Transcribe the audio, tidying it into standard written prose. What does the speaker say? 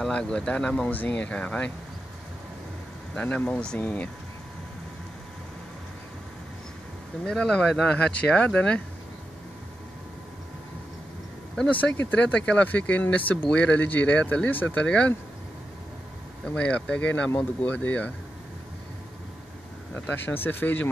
Lá, dá na mãozinha já, vai. Dá na mãozinha. Primeiro ela vai dar uma rateada, né? Eu não sei que treta que ela fica indo nesse bueiro ali direto ali, você tá ligado? Tamo aí, ó. Pega aí na mão do gordo aí, ó. Ela tá achando ser feio demais.